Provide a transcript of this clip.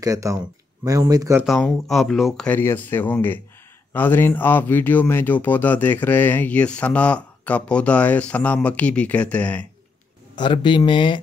कहता हूँ। मैं उम्मीद करता हूँ आप लोग खैरियत से होंगे। नाज़रीन, आप वीडियो में जो पौधा देख रहे हैं ये सना का पौधा है, सना मक्की भी कहते हैं। अरबी में।